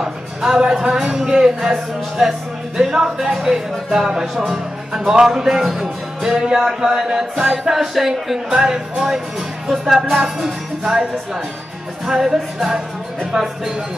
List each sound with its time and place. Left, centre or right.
0.0 s music: centre
4.5 s speech: centre
5.1 s music: centre
6.3 s music: centre
7.3 s music: centre
8.5 s music: centre
12.1 s music: centre